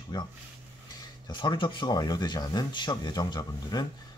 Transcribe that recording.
고요. 자, 서류 접수가 완료되지 않은 취업 예정자분들은